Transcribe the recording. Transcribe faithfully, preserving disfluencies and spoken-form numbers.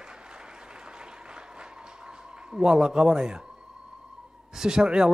Waa la qabanayaa si sharciya.